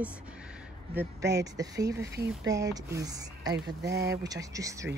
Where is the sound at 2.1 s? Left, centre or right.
Right.